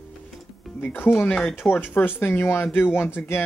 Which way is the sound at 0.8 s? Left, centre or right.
Left.